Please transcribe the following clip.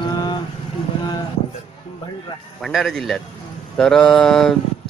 भंडारा. भंडारा जिल्ह्यात. तर.